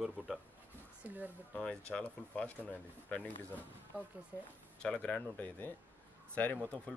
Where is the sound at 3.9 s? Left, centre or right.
Centre.